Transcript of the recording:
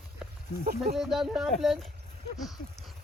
सगळे जण आपले.